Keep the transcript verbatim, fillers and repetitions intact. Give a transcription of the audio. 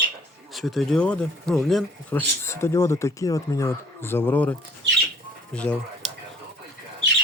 Светодиоды. Ну, лен, короче, светодиоды такие вот меня вот з Аврори взяв.